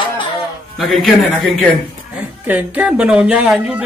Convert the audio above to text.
Nah, kéngkén, nah, kéngkén. Kéngkén benonyang anju.